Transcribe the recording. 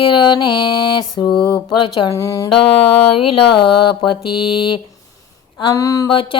किरणे सुप्रचंड विलपती. अंब.